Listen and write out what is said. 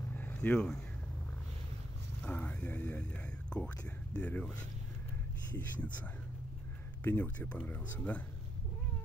Юнь. Ай-яй-яй-яй, когти дерешь, хищница. Пенек тебе понравился, да?